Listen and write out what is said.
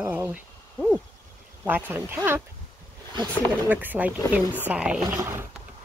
Oh, ooh, lots on top. Let's see what it looks like inside.